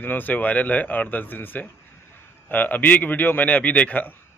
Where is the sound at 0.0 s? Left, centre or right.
Left.